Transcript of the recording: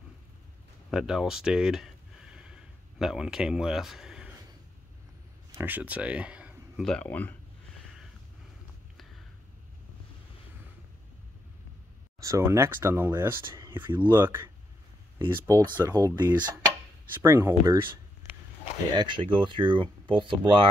That dowel stayed. That one came with. I should say that one. So next on the list, if you look, these bolts that hold these spring holders, they actually go through both the block.